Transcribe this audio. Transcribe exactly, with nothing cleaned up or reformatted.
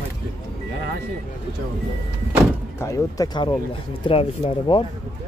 Toyota Corolla, ветровик lari bor.